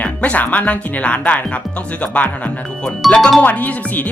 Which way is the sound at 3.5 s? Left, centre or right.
Left.